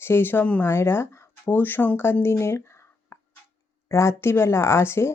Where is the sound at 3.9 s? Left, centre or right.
Left.